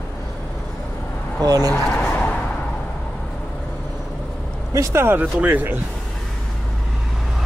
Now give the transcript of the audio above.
Painella. Mistähän se tuli se?